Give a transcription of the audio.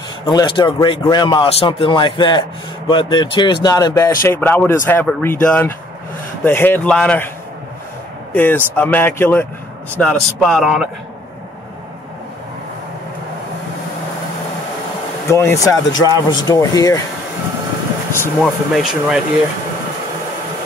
Unless they're a great grandma or something like that. But the interior is not in bad shape, but I would just have it redone. The headliner is immaculate. It's not a spot on it. Going inside the driver's door here, some more information right here.